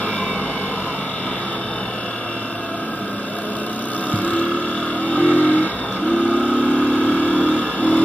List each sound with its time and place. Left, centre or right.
4.1 s vehicle: left
6.4 s vehicle: left